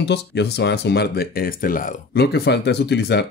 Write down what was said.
Y esos se van a sumar de este lado. Lo que falta es utilizar